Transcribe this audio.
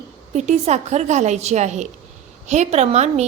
पिठी साखर घालायची आहे. हे प्रमाण मी